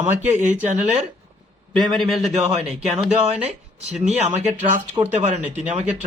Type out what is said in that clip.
আমাকে এই চ্যানেলের প্রাইমারি মেলটা দেওয়া হয় নাই। কেন দেওয়া হয় নাই? তিনি আমাকে ট্রাস্ট করতে পারেননি, তিনি আমাকে।